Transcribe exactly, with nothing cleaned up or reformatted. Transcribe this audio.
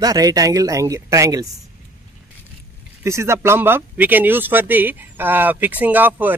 The right angle, angle triangles. This is the plumb bob we can use for the uh, fixing of.